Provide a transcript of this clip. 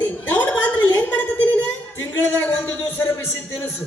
ದೌಡ್ ಬಂದ್ರೆ ಏನ್ ಮಾಡಕತ್ತಿ ನೀನು? ತಿಂಗಳದಾಗ ಒಂದು ದಿವಸ ಬಿಸಿ ತಿನಿಸು.